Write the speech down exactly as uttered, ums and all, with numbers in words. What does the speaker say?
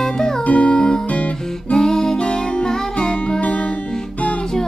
되도록 내게 말할 거야. 너를 좋아.